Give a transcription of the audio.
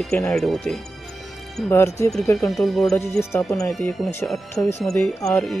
के नायडू होते. भारतीय क्रिकेट कंट्रोल बोर्डाची जी स्थापना आहे ती 1928मध्ये RE.